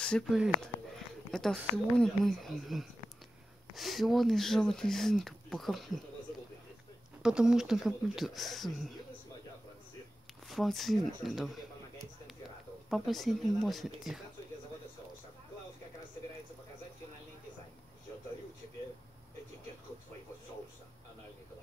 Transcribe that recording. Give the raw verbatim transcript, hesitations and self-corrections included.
Всем привет! Это сегодня мы сегодня сделать резинка по компьютеру, потому что компьютер с фасиль попросить больше тихо. Клаус как раз собирается показать финальный дизайн. Я дарю тебе этикетку твоего соуса. Анальный.